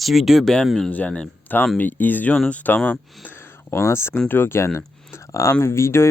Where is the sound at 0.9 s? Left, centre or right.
Centre.